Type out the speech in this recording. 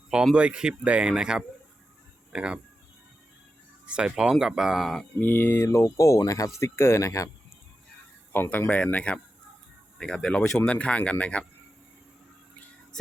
พร้อมด้วยคลิปแดงนะครับ ใส่พร้อมกับ มีโลโก้นะครับสติ๊กเกอร์นะครับ ของทางแบรนด์นะครับ เดี๋ยวเราไปชมด้านข้างกันนะครับ